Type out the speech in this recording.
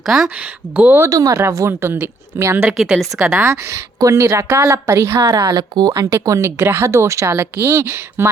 గోధుమ రవ్వ ఉంటుంది, మీ అందరికీ తెలుసు కదా. కొన్ని రకాల పరిహారాలకు అంటే కొన్ని గ్రహ దోషాలకి.